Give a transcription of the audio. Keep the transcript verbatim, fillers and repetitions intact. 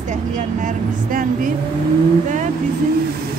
Dəstəkləyənlərimizdəndir və bizim.